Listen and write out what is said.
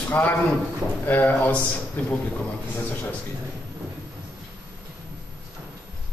Fragen aus dem Publikum an Professor Schewski?